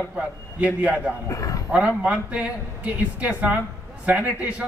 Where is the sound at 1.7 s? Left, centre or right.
Centre.